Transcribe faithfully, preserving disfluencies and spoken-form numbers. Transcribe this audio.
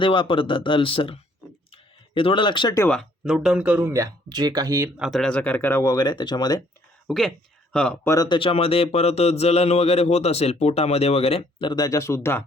वापरतात अल्सर. हे थोडं लक्षात ठेवा, नोट डाऊन करून घ्या, जे काही आतड्याचा कर्करोग वगैरे त्याच्यामध्ये. ओके, हां, परत त्याच्यामध्ये परत जलन वगैरे होत असेल पोटामध्ये वगैरे तर त्याच्यासुद्धा.